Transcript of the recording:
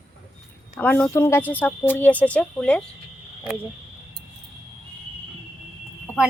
আমার নতুন গাছে সব কুঁড়ি এসেছে ফুলের, এই যে ওখানে।